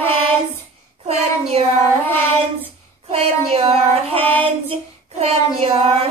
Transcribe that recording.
Hands, clap your hands, clap your hands, clap your